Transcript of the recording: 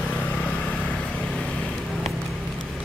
(no speech)